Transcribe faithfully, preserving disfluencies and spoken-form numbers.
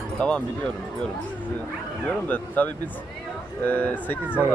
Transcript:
Tamam, biliyorum, biliyorum sizi biliyorum da tabii biz e, sekiz yıl.